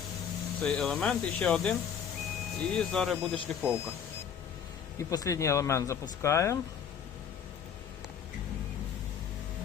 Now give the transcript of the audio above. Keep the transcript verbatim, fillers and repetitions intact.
Цей елемент і ще один. І зараз буде шліфовка. І останній елемент запускаємо.